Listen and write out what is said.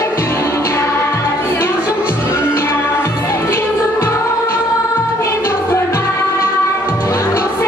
Bem juntinhas, lindo nome vão formar.